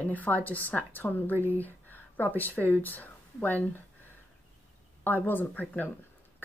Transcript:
And if I just snacked on really rubbish foods when I wasn't pregnant.